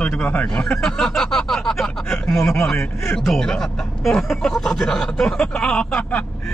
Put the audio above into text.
といてください、これ。モノマネ動画。ここ撮ってなかった。ここ撮ってなかった。